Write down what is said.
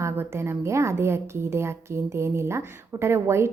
ಆಗುತ್ತೆ ನಮಗೆ. ಅದೇ ಅಕ್ಕಿ ಇದೇ ಅಕ್ಕಿ ಅಂತ ಏನಿಲ್ಲ. ಒಟ್ಟಾರೆ ವೈಟ್.